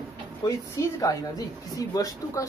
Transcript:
कोई चीज का ही ना जी, किसी वस्तु का।